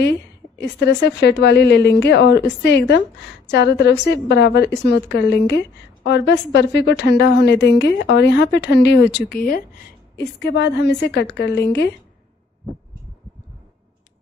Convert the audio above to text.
इस तरह से फ्लेट वाली ले लेंगे और उससे एकदम चारों तरफ से बराबर स्मूथ कर लेंगे और बस बर्फ़ी को ठंडा होने देंगे। और यहाँ पे ठंडी हो चुकी है। इसके बाद हम इसे कट कर लेंगे।